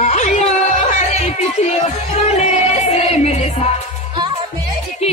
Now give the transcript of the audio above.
आयो हरी पिछियो।